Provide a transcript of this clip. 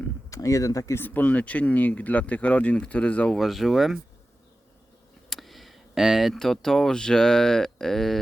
Jeden taki wspólny czynnik dla tych rodzin, który zauważyłem, to to, że